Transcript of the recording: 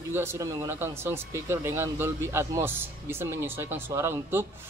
Juga sudah menggunakan sound speaker dengan Dolby Atmos, bisa menyesuaikan suara untuk